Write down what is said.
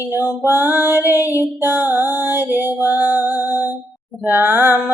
ભાર ઉતારવા. રામ.